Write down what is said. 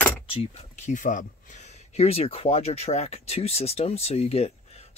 Jeep key fob. Here's your Quadra-Trac 2 system. So you get